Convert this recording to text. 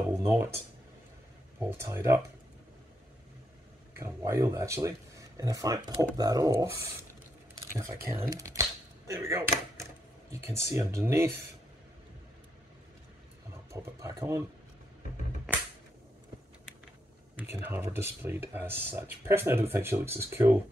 Double knot, all tied up. Kind of wild, actually. And if I pop that off, if I can, there we go. You can see underneath, and I'll pop it back on. You can have her displayed as such. Personally, I don't think she looks as cool.